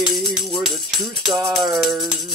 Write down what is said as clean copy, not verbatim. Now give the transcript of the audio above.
were the true stars.